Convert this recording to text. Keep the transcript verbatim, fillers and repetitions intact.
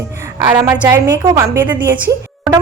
আর আমার জায়ের মেয়েকেও বেঁধে দিয়েছি।